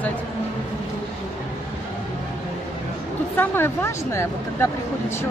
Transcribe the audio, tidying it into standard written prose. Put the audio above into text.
Тут самое важное, вот когда приходит человек,